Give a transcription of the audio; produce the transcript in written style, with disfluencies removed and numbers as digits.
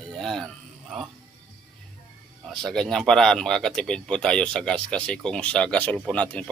Ayan. Oh. Sa ganyang paraan, makakatipid po tayo sa gas kasi kung sa gasol po natin.